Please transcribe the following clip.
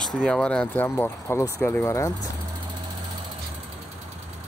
Ishlaydigan varianti ham bor, poloskali variant.